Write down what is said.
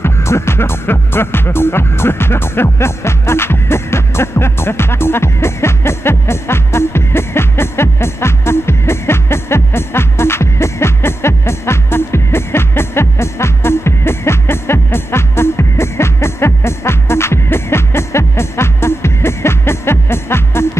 (no speech)